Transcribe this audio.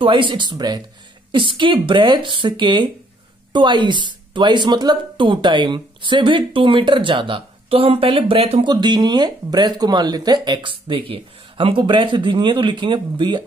Twice its breadth, इसकी breath के twice, twice मतलब 2 टाइम से भी 2 मीटर ज्यादा। तो हम पहले ब्रेथ हमको दी नहीं है, ब्रेथ को मान लेते हैं एक्स। देखिए हमको ब्रेथ दी नहीं है तो लिखेंगे